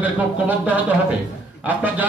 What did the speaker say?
ঐক্যবদ্ধ হতে হবে। আপনারা।